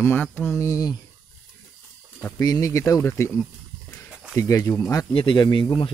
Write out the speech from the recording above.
Mateng nih. Tapi ini kita udah 3 Jumat ya, 3 minggu.